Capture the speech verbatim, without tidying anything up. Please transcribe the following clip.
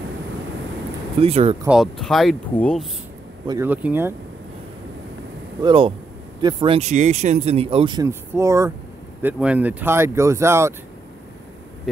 So these are called tide pools, what you're looking at. Little differentiations in the ocean's floor that when the tide goes out,